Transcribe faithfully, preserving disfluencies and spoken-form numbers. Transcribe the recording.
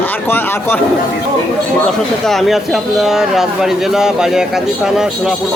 আর কয় আর কয় দর্শক শ্রোতা, আমি আছি আপনার রাজবাড়ী জেলা বালিয়াকান্দি থানা সোনাপুর।